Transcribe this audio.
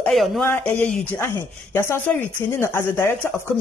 Ɛyɛ ɔno ara ɛyɛ Eugene Ahen. Yɛasan so retain no as the director of.